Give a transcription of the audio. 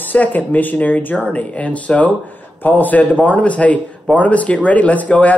Second missionary journey. And so Paul said to Barnabas, hey, Barnabas, get ready. Let's go out.